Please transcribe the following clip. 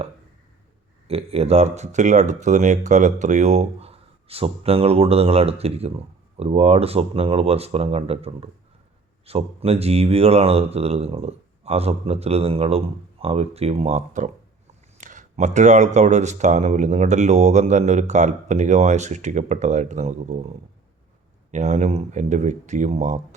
യഥാർത്ഥത്തിൽ അടുത്തതിനേക്കാൾ എത്രയോ സ്വപ്നങ്ങൾ കൊണ്ട് നിങ്ങൾ അടുത്തിരിക്കുന്നു. ഒരുപാട് സ്വപ്നങ്ങൾ പരസ്പരം കണ്ടിട്ടുണ്ട്. സ്വപ്ന ജീവികളാണ് സത്യത്തിൽ നിങ്ങൾ. ആ സ്വപ്നത്തിൽ നിങ്ങളും ആ വ്യക്തിയും മാത്രം. മറ്റൊരാൾക്ക് അവിടെ ഒരു സ്ഥാനമില്ല. നിങ്ങളുടെ ലോകം തന്നെ ഒരു കാൽപ്പനികമായി സൃഷ്ടിക്കപ്പെട്ടതായിട്ട് നിങ്ങൾക്ക് തോന്നുന്നു. ഞാനും എൻ്റെ വ്യക്തിയും മാത്രം.